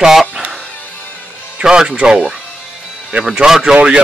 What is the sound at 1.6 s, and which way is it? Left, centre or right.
Speech, right.